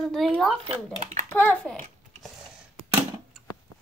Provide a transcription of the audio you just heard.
The awesome day. Perfect.